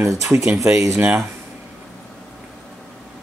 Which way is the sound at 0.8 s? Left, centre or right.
Right.